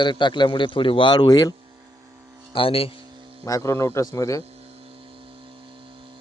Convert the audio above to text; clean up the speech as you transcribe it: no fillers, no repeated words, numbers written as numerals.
टाकल्यामुळे थोडी वाढ होईल आणि मायक्रोन्यूट्रन्समध्ये.